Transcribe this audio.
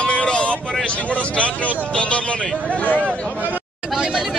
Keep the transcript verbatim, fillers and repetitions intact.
Operation కూడా start అవుతుంది తొందరలోనే.